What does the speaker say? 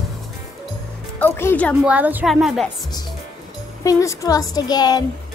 Okay, Jumbo, I will try my best. Fingers crossed again.